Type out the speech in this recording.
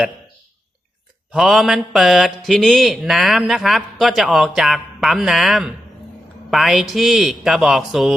ด พอมันเปิดทีนี้น้ำนะครับ ก็จะออกจากปั๊มน้ำ ไปที่กระบอกสู